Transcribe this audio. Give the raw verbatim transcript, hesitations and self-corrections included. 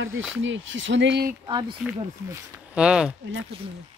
Kardeşini, Soner'i abisini karısını. Ha. Ölen kadını.